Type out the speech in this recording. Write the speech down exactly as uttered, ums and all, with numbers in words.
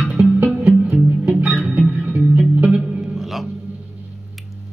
Voilà.